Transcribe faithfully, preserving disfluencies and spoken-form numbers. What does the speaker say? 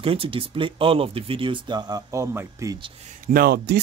Going to display all of the videos that are on my page. Now this